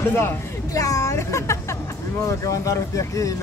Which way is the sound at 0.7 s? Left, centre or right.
Left.